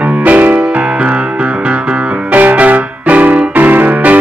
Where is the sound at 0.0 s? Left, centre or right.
Right.